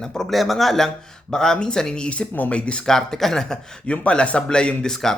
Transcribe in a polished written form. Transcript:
Ang problema nga lang, baka minsan iniisip mo may diskarte ka na, yung pala sablay yung diskarte.